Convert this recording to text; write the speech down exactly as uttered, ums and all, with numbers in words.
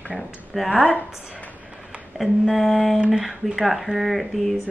Grabbed that. And then we got her these